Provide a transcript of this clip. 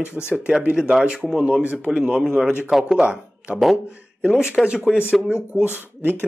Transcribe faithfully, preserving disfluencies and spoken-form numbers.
Você ter habilidade com monômios e polinômios na hora de calcular, tá bom? E não esquece de conhecer o meu curso, link.